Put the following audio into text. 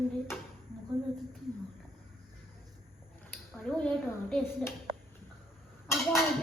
നമുക്കൊന്ന് തിന്നോക്കാം. അടിപൊളിയായിട്ടോ, ടേസ്റ്റ്. അപ്പോൾ.